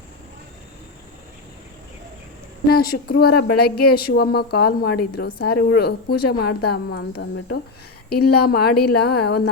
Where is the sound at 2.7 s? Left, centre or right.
Left.